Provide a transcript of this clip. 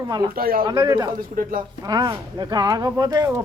మళ్ళా. గుంట 50 రూపాయలు తీసుకుంటే ఎట్లా? కాకపోతే.